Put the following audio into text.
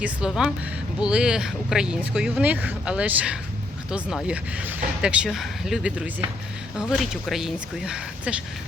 Слова були українською в них, але ж хто знає. Так що, любі друзі, говоріть українською. Це ж